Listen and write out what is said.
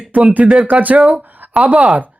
পন্থীদের কাছেও, আবার।